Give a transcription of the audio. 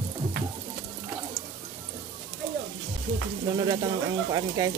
Lunod na ang kuan guys.